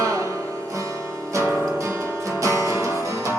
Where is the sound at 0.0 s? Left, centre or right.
Right.